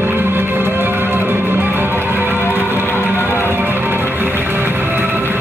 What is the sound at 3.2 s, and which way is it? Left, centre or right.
Music, left.